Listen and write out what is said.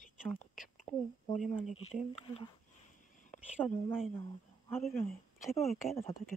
귀찮고 춥고 머리 말리기도 힘들다. 피가 너무 많이 나와서 하루 종일 새벽에 깨나 자다.